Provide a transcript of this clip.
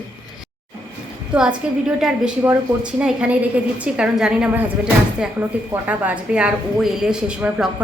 তো আজকের ভিডিওটা আর বেশি বড় করছি না, এখানেই রেখে দিচ্ছি, কারণ জানি না আমার হাজব্যান্ডের আসতে এখনও ঠিক কটা বাজবে, আর ও এলে সে সময় ব্লগ।